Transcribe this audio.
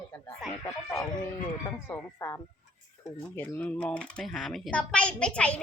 ในกระเป๋ามีอยู่ตั้งสองสามถุงเห็นมองไม่หาไม่เห็น ต่อไปไปใส่